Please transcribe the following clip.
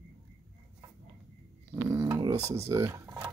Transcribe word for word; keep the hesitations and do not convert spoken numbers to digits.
Uh, what else is there?